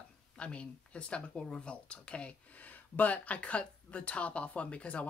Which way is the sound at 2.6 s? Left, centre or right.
Left.